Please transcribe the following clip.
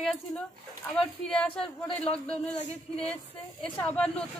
গেছিলো, আবার ফিরে আসার পরে লকডাউনের আগে ফিরে এসছে, এসে আবার নতুন।